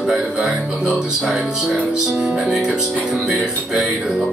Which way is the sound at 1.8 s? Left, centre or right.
Centre.